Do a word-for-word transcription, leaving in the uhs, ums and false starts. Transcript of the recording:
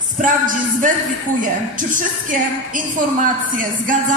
Sprawdzi, zweryfikuje, czy wszystkie informacje zgadzają.